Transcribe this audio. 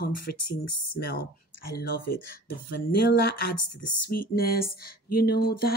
Comforting smell. I love it. The vanilla adds to the sweetness. You know, that.